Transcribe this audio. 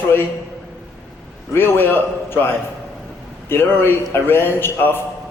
Rear-wheel drive, delivering a range of